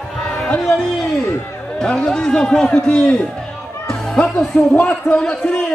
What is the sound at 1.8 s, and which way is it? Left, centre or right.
A man's voice, centre.